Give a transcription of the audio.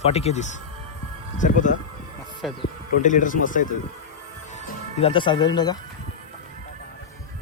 40 kgs సరిపోతుందా? మస్తు అవుతుంది. 20 లీటర్స్ మస్తు అవుతుంది. ఇదంతా సర్వే ఉండగా.